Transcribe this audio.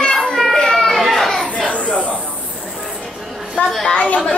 爸爸，你。